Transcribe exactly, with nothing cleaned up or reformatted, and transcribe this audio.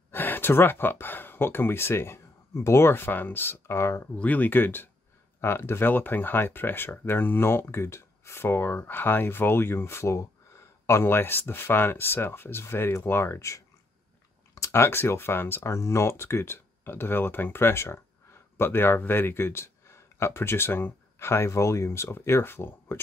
To wrap up, what can we say? Blower fans are really good at developing high pressure. They're not good for high volume flow unless the fan itself is very large. Axial fans are not good at developing pressure, but they are very good at producing high volumes of airflow, which